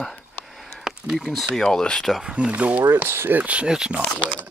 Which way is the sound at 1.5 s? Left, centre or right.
Centre.